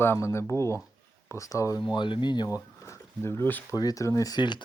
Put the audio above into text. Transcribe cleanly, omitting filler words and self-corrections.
Не було. Поставив йому алюмінієву. Дивлюсь, повітряний фільтр.